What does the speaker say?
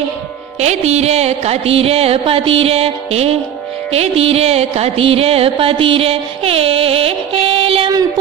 എതിര് കതിര് പതിര് എതിര് കതിര് പതിര് ഏലം.